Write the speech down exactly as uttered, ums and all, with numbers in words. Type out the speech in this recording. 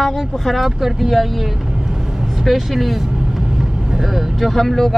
को ख़राब कर दिया ये, स्पेशली जो हम लोग।